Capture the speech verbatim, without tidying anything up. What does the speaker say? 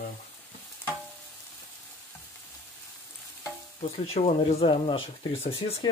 После чего нарезаем наших три сосиски.